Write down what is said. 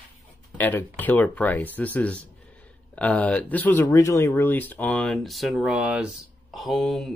at a killer price. This was originally released on Sun Ra's home